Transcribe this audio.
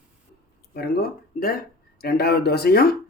பாருங்க, இந்த ரெண்டாவது தோசையும்.